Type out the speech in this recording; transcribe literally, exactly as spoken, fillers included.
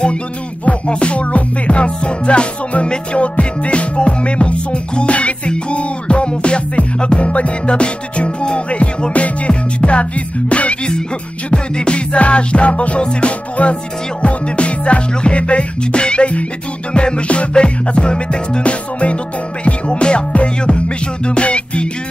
De nouveau en solo, fais un saut d'assaut, me méfiant des défauts. Mes mots sont cool et c'est cool. Dans mon verset, accompagné d'un beat, tu pourrais y remédier. Tu t'avises, me vises, je te dévisage. La vengeance est lourde pour ainsi dire au dévisage. Le réveil, tu t'éveilles et tout de même je veille à ce que mes textes ne sommeillent dans ton pays au merveilleux. Mais jeu de mots figure.